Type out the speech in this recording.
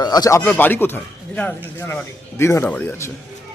আচ্ছা, আপনার বাড়ি কোথায়? দিনহাটা বাড়ি। দিনহাটা বাড়ি আছে।